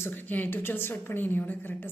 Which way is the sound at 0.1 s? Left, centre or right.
Left.